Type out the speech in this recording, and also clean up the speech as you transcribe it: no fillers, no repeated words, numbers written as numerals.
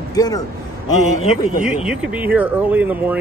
Dinner. You could be here early in the morning.